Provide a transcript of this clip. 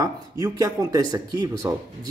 E o que acontece aqui, pessoal,